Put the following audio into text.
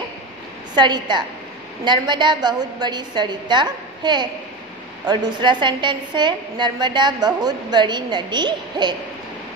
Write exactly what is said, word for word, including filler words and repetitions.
सरिता, नर्मदा बहुत बड़ी सरिता है। और दूसरा सेंटेंस है, नर्मदा बहुत बड़ी नदी है।